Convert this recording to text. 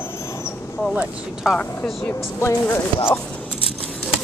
I'll let you talk because you explain very well.